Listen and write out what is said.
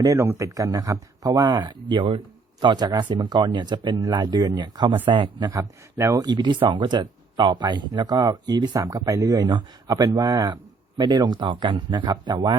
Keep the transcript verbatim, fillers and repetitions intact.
ได้ลงติดกันนะครับ เพราะว่าเดี๋ยวต่อจากราศีมังกรเนี่ยจะเป็นรายเดือนเนี่ยเข้ามาแทรกนะครับ แล้ว อี พี ที่สองก็จะต่อไป แล้วก็ อี พี สามก็ไปเรื่อยเนาะเอาเป็นว่าไม่ได้ลงต่อกันนะครับ แต่ว่า